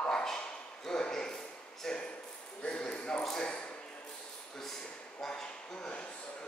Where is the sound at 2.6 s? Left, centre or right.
Left.